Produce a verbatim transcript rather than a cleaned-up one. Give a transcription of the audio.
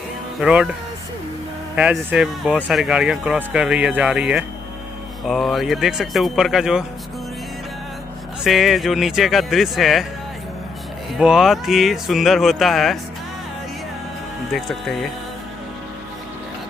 Road है जिसे बहुत सारी गाड़ियां क्रॉस कर रही है, जा रही है। और ये देख सकते हैं ऊपर का जो से जो नीचे का दृश्य है बहुत ही सुंदर होता है, देख सकते हैं ये।